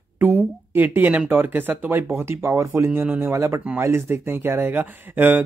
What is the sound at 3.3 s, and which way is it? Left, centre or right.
Speech, right.